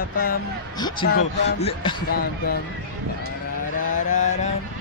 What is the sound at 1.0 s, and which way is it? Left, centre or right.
Speech, left.